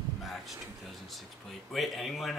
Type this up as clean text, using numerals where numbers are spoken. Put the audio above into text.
Max 2006 plate. Wait, anyone?